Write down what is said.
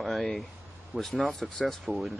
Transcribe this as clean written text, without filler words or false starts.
I was not successful in